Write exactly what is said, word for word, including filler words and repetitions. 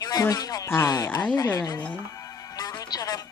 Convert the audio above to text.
둘, 발. 아유, 잘하네. 노루처럼.